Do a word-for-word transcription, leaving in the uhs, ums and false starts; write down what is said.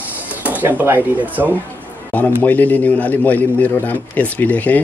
Sample ID लेख्छौँ। भनौँ मैले लिने हुनाले मैले मेरो नाम एसपी लेखेँ।